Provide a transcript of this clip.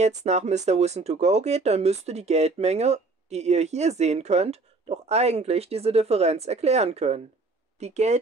Jetzt nach Mr. Wissen to Go geht, dann müsste die Geldmenge, die ihr hier sehen könnt, doch eigentlich diese Differenz erklären können. Die